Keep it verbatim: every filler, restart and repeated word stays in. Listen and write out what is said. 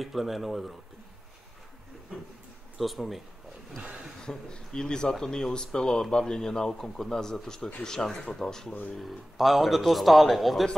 Plemena u Evropi. To smo mi. Ili zato nije uspelo bavljenje naukom kod nas, zato što je hrišćanstvo došlo i Pa je onda to stalo ovde.